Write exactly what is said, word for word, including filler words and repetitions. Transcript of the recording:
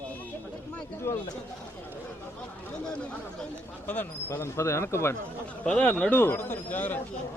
పదండి పద, వెనక పండి, పద నడు.